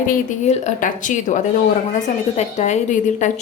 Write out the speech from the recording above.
രീതിയിൽ ടച്ച് ചെയ്തു, അതായത് ഉറങ്ങുന്ന സമയത്ത് തെറ്റായ രീതിയിൽ ടച്ച്.